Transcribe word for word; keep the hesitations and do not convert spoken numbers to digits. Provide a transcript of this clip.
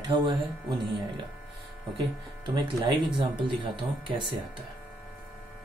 हुआ है वो नहीं आएगा। ओके, तो मैं एक लाइव एग्जांपल दिखाता हूँ कैसे आता है।